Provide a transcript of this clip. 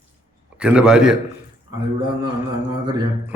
അച്ഛന്റെ ഭാര്യ. അതിവിടെ അങ്ങ് അറിയാം.